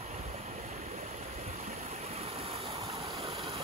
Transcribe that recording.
(no speech)